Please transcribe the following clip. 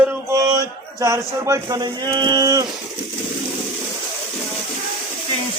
रुपये, 400 रुपये कन्हैया. 300.